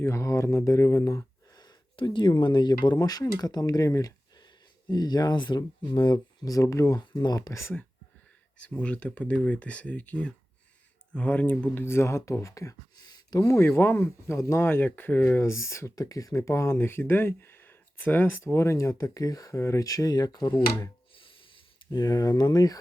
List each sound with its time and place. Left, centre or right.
0.0 s speech: left
4.4 s speech: left
6.4 s speech: left
7.0 s speech: left
7.3 s speech: left
8.5 s speech: centre
11.8 s speech: left
13.5 s speech: left
15.4 s speech: left
16.0 s speech: left
16.4 s speech: left
21.1 s a sound: left